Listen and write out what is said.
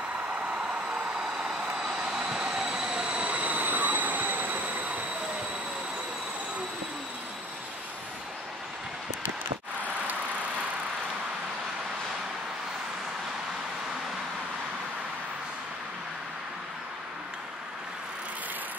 (no speech)